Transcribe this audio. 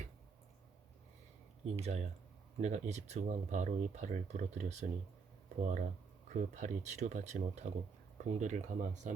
인자야, 내가 이집트 왕 바로의 팔을 부러뜨렸으니 보아라, 그 팔이 치료받지 못하고 붕대를 감아.